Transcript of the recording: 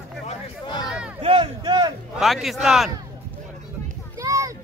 Pakistan.